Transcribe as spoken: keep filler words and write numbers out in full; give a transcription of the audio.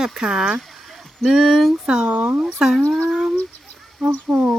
บขา หนึ่งสองสาม โอ้โห